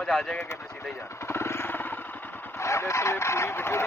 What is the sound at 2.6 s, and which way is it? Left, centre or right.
Speech, left.